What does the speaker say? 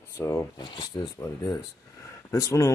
So that just is what it is. This one